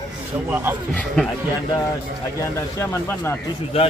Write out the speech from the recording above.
Akiandaa chairman bana tishu za.